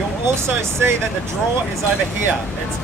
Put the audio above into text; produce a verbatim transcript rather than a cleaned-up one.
You'll also see that the drawer is over here. It's